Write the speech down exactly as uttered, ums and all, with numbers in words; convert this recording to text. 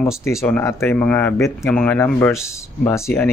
Musti, so naatay mga bet nga mga numbers base ani.